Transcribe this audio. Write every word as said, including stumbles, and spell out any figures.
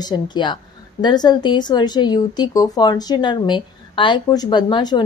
किया। दरअसल तेईस वर्षीय युवती को फॉर्च्यूनर में आए कुछ बदमाशों।